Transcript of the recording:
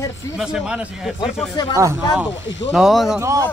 Una semana sin ejercicio. Se va adaptando. No, no.